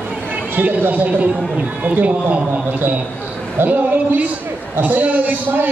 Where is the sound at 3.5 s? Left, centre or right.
Right.